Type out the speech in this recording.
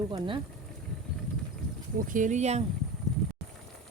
ดูก่อนนะ โอเคหรือยัง